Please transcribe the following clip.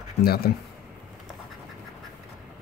Nothing.